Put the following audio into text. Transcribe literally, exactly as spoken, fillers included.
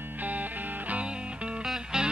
(no speech)